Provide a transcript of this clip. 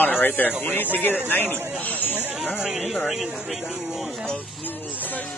On it right there. He needs to get it 90. All right, he's all right.